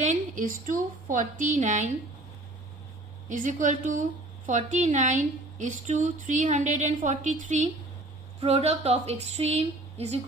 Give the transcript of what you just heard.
Is to 49 is equal to 49 is to 343. Product of extreme is equal